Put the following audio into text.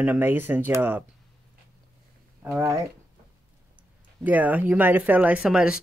An amazing job. All right. Yeah, you might have felt like somebody